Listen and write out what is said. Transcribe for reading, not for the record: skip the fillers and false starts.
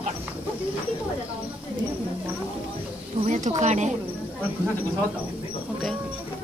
Lo voy a tocar, ¿eh? Ok.